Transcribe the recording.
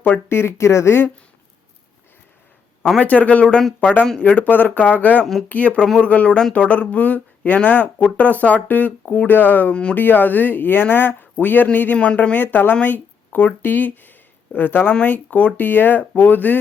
பட்டிருக்கிறது. அமைச்சர்களுடன் படம் எடுப்பதற்காக முக்கிய பிரமுகர்களுடன் தொடர்பு என குற்றச்சாட்டு கூட முடியாது என உயர் நீதிமன்றமே தலைமை கோட்டிய போது.